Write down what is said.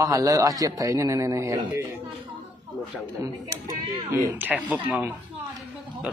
អស់លើអស់ជាតិប្រេងនេះនេះ ឆេះពុបហ្មង។